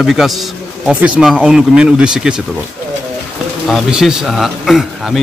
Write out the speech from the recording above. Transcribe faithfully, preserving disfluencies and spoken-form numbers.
विकास अफिसमा आउनुको मेन उद्देश्य के छ तपाईँको? विशेष हामी।